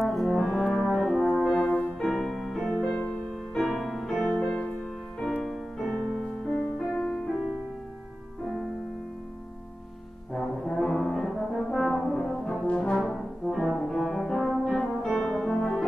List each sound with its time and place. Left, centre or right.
0.0 s brass instrument: centre
0.8 s brass instrument: centre
1.3 s french horn: centre
1.6 s music: left
2.0 s music: centre
2.8 s music: centre
3.7 s music: centre
5.9 s music: centre
10.3 s brass instrument: centre
12.9 s brass instrument: centre